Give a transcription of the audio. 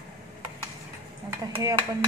आता हे आपण.